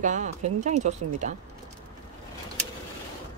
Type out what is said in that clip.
굉장히 좋습니다.